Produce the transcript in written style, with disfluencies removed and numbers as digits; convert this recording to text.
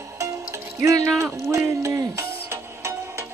You're not winning this.